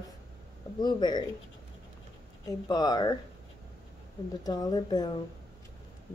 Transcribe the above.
A blueberry, a bar, and a dollar bill.